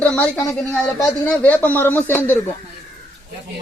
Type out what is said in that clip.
மாதிரி கணக்கு. நீங்க அதுல பாத்தீங்கன்னா வேப்ப மரமும் சேர்ந்து இருக்கும்.